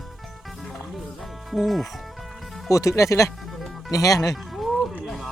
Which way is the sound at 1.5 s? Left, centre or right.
Centre.